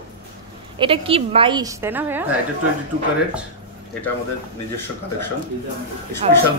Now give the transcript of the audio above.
এটা কি 22, তাই না ভাইয়া? হ্যাঁ, এটা 22 ক্যারেট, এটা আমাদের নিজস্ব কালেকশন, স্পেশাল।